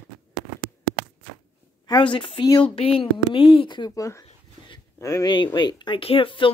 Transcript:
How's it feel being me, Koopa? I mean, wait, I can't film.